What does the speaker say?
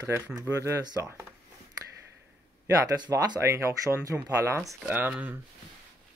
Treffen würde. So. Ja, das war's eigentlich auch schon zum Palast.